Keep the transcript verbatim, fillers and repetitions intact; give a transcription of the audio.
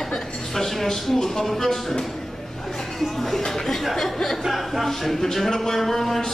Especially in a school or public restroom. Shouldn't put your hood up while you're wearing large.